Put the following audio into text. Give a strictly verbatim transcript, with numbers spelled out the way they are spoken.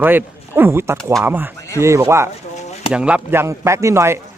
เรศอู้ยตัดขวามาพี่เอบอกว่า ยังรับยังแป๊กนิดหน่อย